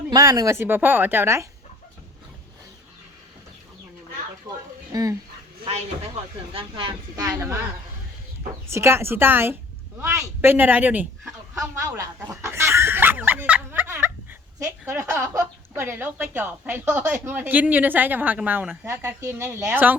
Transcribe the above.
มานึกว่าสิบ่พ้อเจ้าได้ ไปเนี่ยไปหอดเครื่องกลางทางสิตายละมา สิกะสิตาย ว้าย เป็นอะไรเดี๋ยวนี้ เอาเข้าเมาเหล่าแต่ว่านี่ก็มาเซ็ตก็แล้วบ่ได้ลงไปจอบไปเลย กินอยู่ในไสจังพากันเมาน่ะ ถ้าก็กินนั่นแล้ว สอง